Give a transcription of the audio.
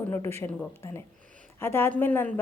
ಅವನು ಟ್ಯೂಷನ್ಗೆ ಹೋಗ್ತಾನೆ. ಅದಾದಮೇಲೆ ನಾನು.